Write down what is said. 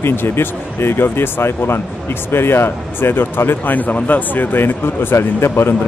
İnce bir gövdeye sahip olan Xperia Z4 tablet aynı zamanda suya dayanıklılık özelliğini de barındırmaktadır.